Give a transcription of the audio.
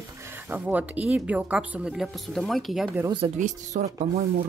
Вот, и биокапсулы для посудомойки я беру за 240, по-моему,